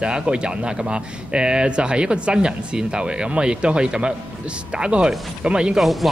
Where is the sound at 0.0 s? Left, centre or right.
Right.